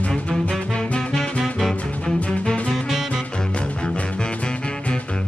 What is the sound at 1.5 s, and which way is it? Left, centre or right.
Music, centre.